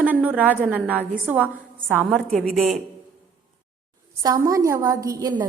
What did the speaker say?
ರಾಜನನ್ನಾಗಿಸುವ ಸಾಮರ್ಥ್ಯವಿದೆ. ಸಾಮಾನ್ಯವಾಗಿ ಎಲ್ಲರೂ.